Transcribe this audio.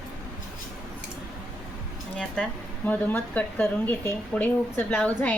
आणि आता मधोमध कट करून घेते. पुढे हुकचं ब्लाऊज आहे.